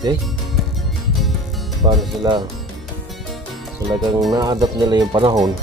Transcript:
Okay? Paano sila talagang na-adapt nila yung panahon.